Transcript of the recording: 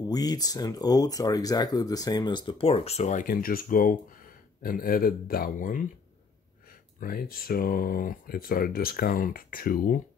Wheats and oats are exactly the same as the pork, so I can just go and edit that one, right? So it's our discount 2.